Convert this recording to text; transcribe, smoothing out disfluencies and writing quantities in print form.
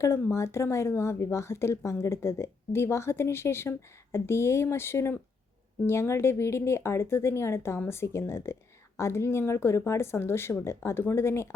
മാത്രമായിരുന്നു ആ വിവാഹത്തിൽ പങ്കെടുത്തത്. വിവാഹത്തിന് ശേഷം ദിയയും അശ്വിനും ഞങ്ങളുടെ വീടിന്റെ അടുത്ത് തന്നെയാണ് താമസിക്കുന്നത്. അതിൽ ഞങ്ങൾക്ക് ഒരുപാട് സന്തോഷമുണ്ട്. അതുകൊണ്ട് തന്നെ.